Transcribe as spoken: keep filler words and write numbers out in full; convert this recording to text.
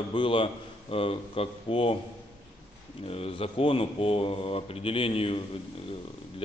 Было как по закону, по определению для